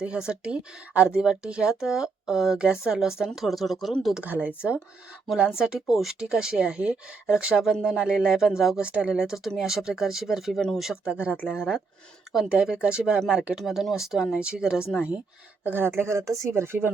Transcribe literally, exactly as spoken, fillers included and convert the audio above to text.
ह्यासाठी अर्धी वाटी ह्यात गॅस चालू असताना थोडं थोडं करून दूध घालायचं. मुलांसाठी पौष्टिक अशी आहे. रक्षाबंधन आलेलं आहे, पंधरा ऑगस्ट आलेलं आहे, तर तुम्ही अशा प्रकारची बर्फी बनवू शकता घरातल्या घरात. कोणत्याही प्रकारची बा मार्केटमधून वस्तू आणायची गरज नाही, तर घरातल्या घरातच ही बर्फी बनवू.